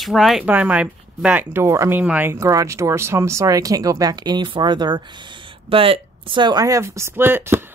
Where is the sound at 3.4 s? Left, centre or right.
Right.